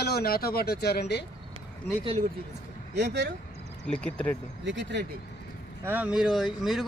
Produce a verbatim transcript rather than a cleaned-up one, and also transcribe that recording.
నాతో పాటు వచ్చారండి. నీకెళ్ళి కూడా చూపిస్తాను. ఏం పేరు? లిఖిత్ రెడ్డి. లిఖిత్ రెడ్డి. ఆ, మీరు మీరు.